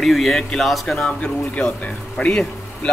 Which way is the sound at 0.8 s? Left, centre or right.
Centre.